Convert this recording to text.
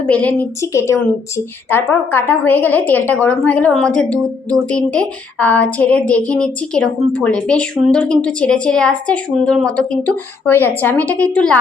বেলে নিচ্ছি, কেটেও নিচ্ছি। তারপর কাটা হয়ে গেলে, তেলটা গরম হয়ে গেলে ওর মধ্যে দু তিনটে ছেড়ে দেখে নিচ্ছি কীরকম ফোলে। বেশ সুন্দর কিন্তু ছেড়ে ছেড়ে আসছে, সুন্দর মতো কিন্তু হয়ে যাচ্ছে। আমি এটাকে একটু লাল।